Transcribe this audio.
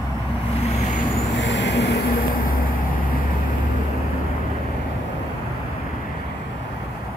(no speech)